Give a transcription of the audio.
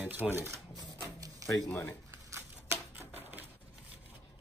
20. Fake money.